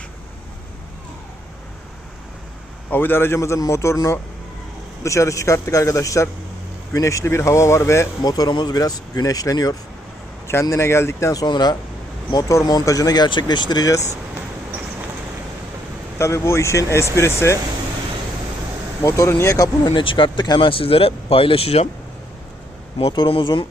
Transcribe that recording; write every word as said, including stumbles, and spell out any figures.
Audi aracımızın motorunu dışarı çıkarttık arkadaşlar. Güneşli bir hava var ve motorumuz biraz güneşleniyor. Kendine geldikten sonra motor montajını gerçekleştireceğiz. Tabi bu işin esprisi, motoru niye kapının önüne çıkarttık hemen sizlere paylaşacağım. Motorumuzun